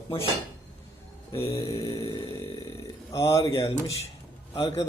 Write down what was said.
Yapmış. Ağır gelmiş. Arkadaşlar.